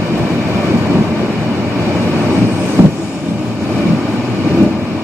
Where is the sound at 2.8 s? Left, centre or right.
Right.